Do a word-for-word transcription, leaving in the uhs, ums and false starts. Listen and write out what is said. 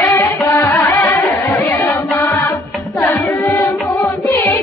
పాలయ మాం.